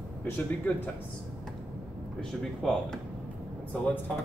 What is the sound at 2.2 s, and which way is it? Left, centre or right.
Speech, centre.